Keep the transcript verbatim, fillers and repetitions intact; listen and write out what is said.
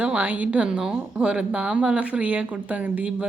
வாங்கிட்டு வந்தோம். ஒரு தாம்பாளம் ஃப்ரீயாக கொடுத்தாங்க தீபா.